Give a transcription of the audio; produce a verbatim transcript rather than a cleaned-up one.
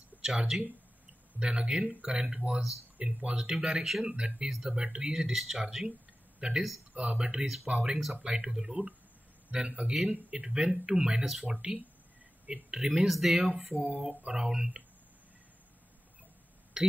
charging. Then again current was in positive direction, that means the battery is discharging, that is uh, battery is powering supply to the load. Then again it went to minus forty. It remains there for around three.